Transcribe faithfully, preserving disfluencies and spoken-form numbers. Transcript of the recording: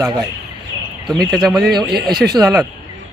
जागा आहे. तुम्ही त्याच्यामध्ये यशस्वी झालात.